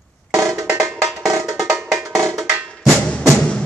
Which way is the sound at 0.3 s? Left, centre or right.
Right.